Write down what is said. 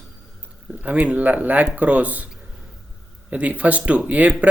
I mean lakh crores. ఇది first April.